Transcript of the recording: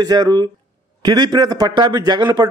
చేశారు. టీడీపీ నేత పట్టాభి జగన్.